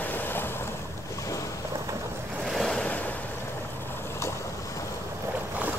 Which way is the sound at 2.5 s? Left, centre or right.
Centre.